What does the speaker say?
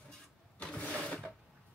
(no speech)